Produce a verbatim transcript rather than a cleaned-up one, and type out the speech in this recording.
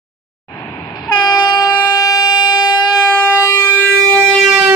(no speech)